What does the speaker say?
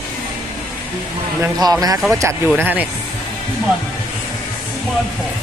เมืองทองนะฮะเขาก็จัดอยู่นะฮะเนี่ย